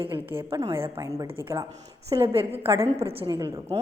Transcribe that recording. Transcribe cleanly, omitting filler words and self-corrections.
ஏற்ப நம்ம இதை பயன்படுத்திக்கலாம். சில பேருக்கு கடன் பிரச்சனைகள் இருக்கும்.